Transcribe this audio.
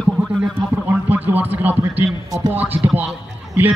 Left half 1 point 1 second opponent team opposite the ball.